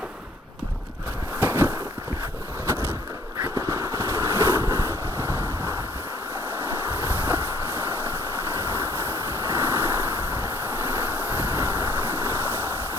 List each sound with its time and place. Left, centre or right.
1.4 s a sound: right
3.4 s fireworks: right
4.4 s vehicle: right
6.3 s ocean: right